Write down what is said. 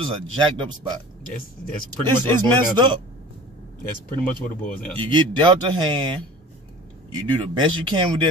It's a jacked up spot. That's pretty much it's messed up. That's pretty much what it boils down to. You get dealt a hand. You do the best you can with that.